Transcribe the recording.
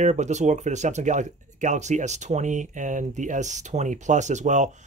But this will work for the Samsung Galaxy S20 and the S20 Plus as well.